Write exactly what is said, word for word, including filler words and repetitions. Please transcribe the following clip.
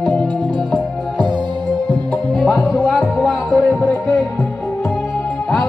Pak Suat kula aturi mriki.